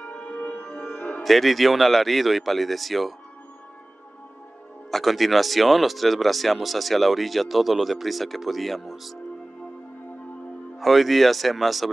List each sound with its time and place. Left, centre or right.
0.0 s music: left
1.2 s speech: centre
4.9 s speech: centre
10.8 s speech: centre